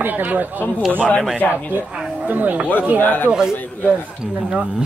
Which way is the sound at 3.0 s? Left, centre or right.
Left.